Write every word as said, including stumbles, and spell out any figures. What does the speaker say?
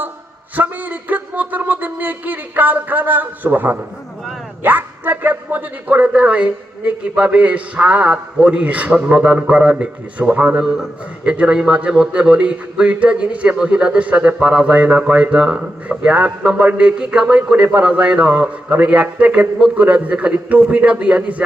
স্বামীর খেদমতের মধ্যে নেকির কারখানা। সুবহানাল্লাহ। একটা খেদমত যদি করে দেয় নেকি পাবে সাত ভরি স্বর্ণদান করা নেকি। সুবহানাল্লাহ। এর জন্য আমি মাঝে মধ্যে বলি, দুইটা জিনিসে মহিলাদের সাথে পারা যায় না। কয়টা? এক নম্বর নেকি কামাই করে পারা যায় না, কারণ একটা খেদমত করে দিছে, খালি টুপিটা দিয়া দিছে।